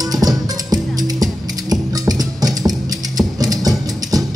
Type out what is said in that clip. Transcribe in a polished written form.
(no speech)